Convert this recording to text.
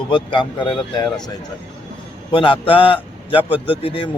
सोबत काम करायला तयार असायचा. पण आता ज्या पद्धतीने.